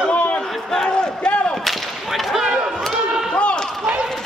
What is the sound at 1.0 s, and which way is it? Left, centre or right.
Battle cry, left.